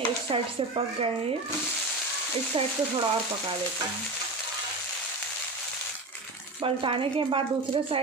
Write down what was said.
एक साइड से पक गए हैं, इस साइड को थोड़ा और पका लेते हैं। पलटाने के बाद दूसरे साइड।